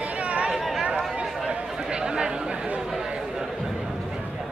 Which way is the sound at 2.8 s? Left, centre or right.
Centre.